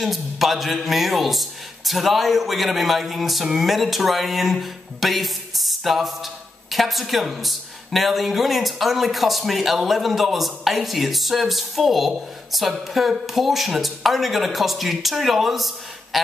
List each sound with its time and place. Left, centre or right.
0.0 s speech: centre